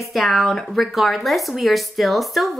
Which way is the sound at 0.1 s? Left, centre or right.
Centre.